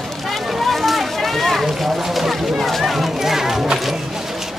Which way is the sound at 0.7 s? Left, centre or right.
Centre.